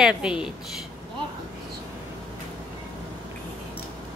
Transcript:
Cabbage. Cabbage.